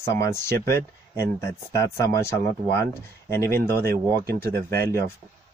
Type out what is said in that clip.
Someone's shepherd, and that someone shall not want. And even though they walk into the valley of